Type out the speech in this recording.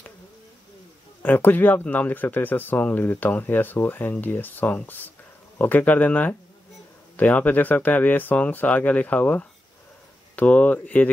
कुछ भी आप नाम लिख सकते हैं, जैसे सॉन्ग लिख देता हूँ, SONGS songs, okay कर देना है। तो यहाँ पे देख सकते हैं अभी ये सॉन्ग्स आ गया लिखा हुआ। तो ये।